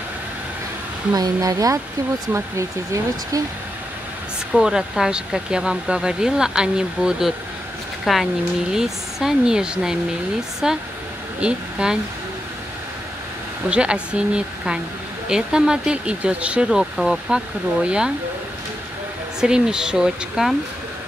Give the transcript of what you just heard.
Мои нарядки, вот смотрите, девочки. Скоро, так же, как я вам говорила, они будут в ткани мелисса, нежная мелисса и ткань, уже осенняя ткань. Эта модель идет широкого покроя, с ремешочком.